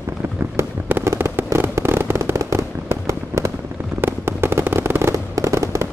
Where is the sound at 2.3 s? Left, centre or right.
Right.